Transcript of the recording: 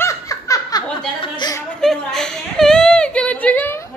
बहुत ज्यादा गलत जगह पर हो रहा है। गलत जगह।